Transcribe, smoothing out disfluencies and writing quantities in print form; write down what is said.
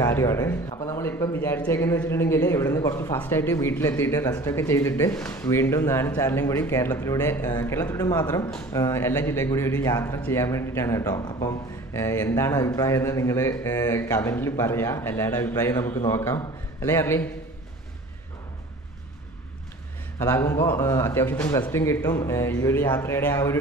കാര്യമാണ്. അപ്പോൾ നമ്മളിപ്പം വിചാരിച്ചേക്കുന്നത് വെച്ചിട്ടുണ്ടെങ്കിൽ ഇവിടുന്ന് കുറച്ച് ഫാസ്റ്റായിട്ട് വീട്ടിലെത്തിയിട്ട് റെസ്റ്റൊക്കെ ചെയ്തിട്ട് വീണ്ടും ഞാനും ചാർലിയും കൂടി കേരളത്തിലൂടെ മാത്രം എല്ലാ ജില്ലയിൽ കൂടി ഒരു യാത്ര ചെയ്യാൻ വേണ്ടിയിട്ടാണ് കേട്ടോ. അപ്പം എന്താണ് അഭിപ്രായം എന്ന് നിങ്ങൾ കമൻറ്റിൽ പറയുക. എല്ലാവരുടെ അഭിപ്രായം നമുക്ക് നോക്കാം, അല്ലേ ചാർലി? അതാകുമ്പോൾ അത്യാവശ്യത്തിന് റെസ്റ്റും കിട്ടും. ഈ ഒരു യാത്രയുടെ ആ ഒരു